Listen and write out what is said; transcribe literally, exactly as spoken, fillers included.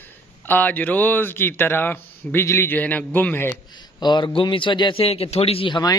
आज रोज़ की तरह बिजली जो है ना गुम है, और गुम इस वजह से कि थोड़ी सी हवाएं।